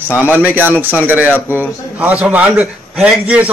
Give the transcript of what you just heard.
सामान में क्या नुकसान करे आपको? हाँ, सामान फेंक दिए।